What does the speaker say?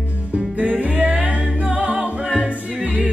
Queriendo percibir.